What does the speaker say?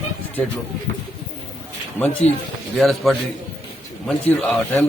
స్టేట్లో మంచి BRS party మంచి ఆ టైం.